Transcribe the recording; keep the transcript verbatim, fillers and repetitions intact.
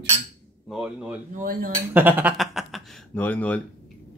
Ноль, ноль. Ноль, ноль. Ноль, ноль.